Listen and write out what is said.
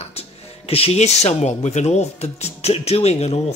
Because she is someone with doing an